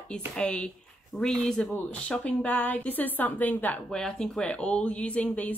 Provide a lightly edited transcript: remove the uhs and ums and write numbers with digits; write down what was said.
Is a reusable shopping bag. This is something that I think we're all using these